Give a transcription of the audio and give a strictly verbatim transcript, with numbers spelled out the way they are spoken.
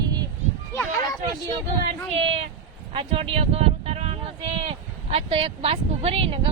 આ ચોડીયો ગવાર છે, આ ચોડીયો ગવાર ઉતારવાનો છે. આ તો એક બાસકું ભરીને.